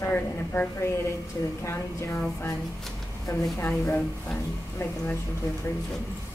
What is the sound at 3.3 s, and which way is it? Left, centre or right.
Speech, left.